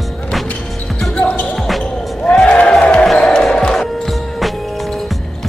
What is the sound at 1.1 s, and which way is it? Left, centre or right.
Basketball bounce, left.